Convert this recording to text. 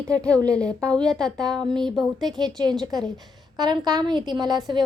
इथे ठेवलेलं आहे. पाहूयात आता, मी बहुतेक हे चेंज करेल, कारण का माहिती मला असं.